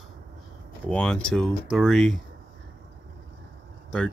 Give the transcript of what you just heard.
1, 2, 3, 13.